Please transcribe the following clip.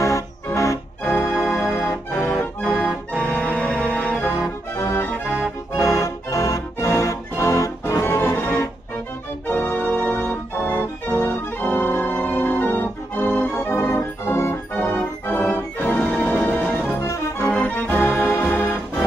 (no speech)